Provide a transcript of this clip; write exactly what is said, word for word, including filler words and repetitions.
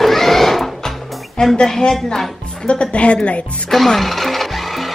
And the headlights. Look at the headlights. Come on.